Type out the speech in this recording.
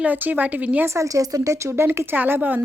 వచ్చి వాటి విన్యాసాలు చేస్తుంటే చూడ్డానికి చాలా బాగుంది.